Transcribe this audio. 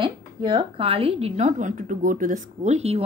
Here Kali did not want to go to the school. He